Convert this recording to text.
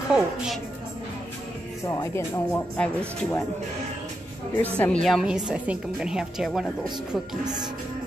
Coach. So I didn't know what I was doing. Here's some yummies. I think I'm going to have to have one of those cookies.